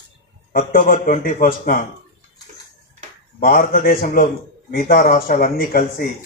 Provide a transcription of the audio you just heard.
October 21న భారతదేశంలో మిగతా రాష్ట్రాలన్నీ కలిసి.